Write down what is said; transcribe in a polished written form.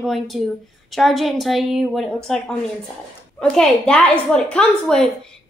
Going to charge it and tell you what it looks like on the inside. Okay, that is what it comes with.